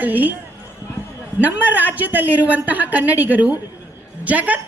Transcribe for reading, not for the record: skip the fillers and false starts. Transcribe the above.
ನಮ್ಮ ರಾಜ್ಯದಲ್ಲಿರುವಂತಹ ಕನ್ನಡಿಗರು ಜಗತ್.